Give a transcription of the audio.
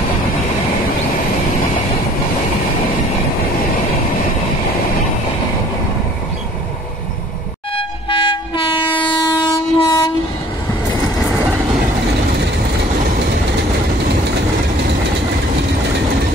(no speech)